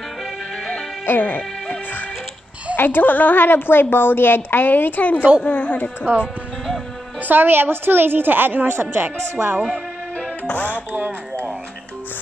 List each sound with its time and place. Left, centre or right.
1.0 s music: left
2.7 s a woman's voice: left
6.1 s speech: right
7.2 s a woman's voice: right
10.5 s speech: left
10.9 s a woman's voice: right